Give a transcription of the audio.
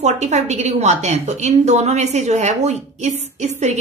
45 degree घुमाते हैं तो इन दोनों में से जो है वो इस तरीके।